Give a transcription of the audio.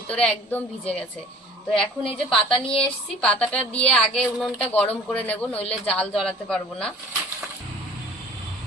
ভিতরে একদম ভিজে গেছে। তো এখন এই যে পাতা নিয়ে এসেছি, পাতাটা দিয়ে আগে উনুনটা গরম করে নেব, নইলে জাল জ্বলাতে পারবো না।